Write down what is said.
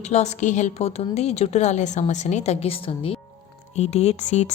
లాస్కి హెల్ప్ అవుతుంది, జుట్టు రాలే సమస్యని తగ్గిస్తుంది. ఈ డేట్ సీడ్స్.